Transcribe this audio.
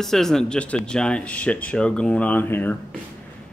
This isn't just a giant shit show going on here.